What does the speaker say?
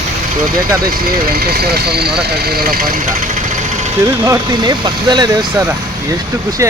ಇವತ್ತು ಏಕಾದಶಿ, ವೆಂಕಟೇಶ್ವರ ಸ್ವಾಮಿ ನೋಡೋಕ್ಕಾಗಲಿಲ್ಲಪ್ಪ ಅಂತ ತಿರುಗಿ ನೋಡ್ತೀನಿ, ಪಕ್ಕದಲ್ಲೇ ದೇವಸ್ಥಾನ. ಎಷ್ಟು ಖುಷಿ.